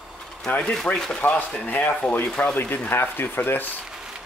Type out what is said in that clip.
Now I did break the pasta in half, although you probably didn't have to for this.